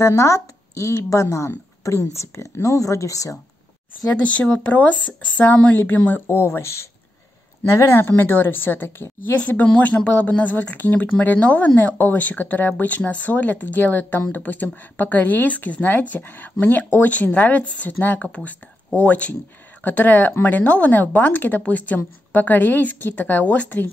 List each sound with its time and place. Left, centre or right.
0.0 s a woman's voice: left
4.1 s a woman's voice: centre
9.4 s speech: centre